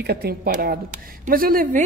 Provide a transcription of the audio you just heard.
Fica tempo parado. Mas eu levei.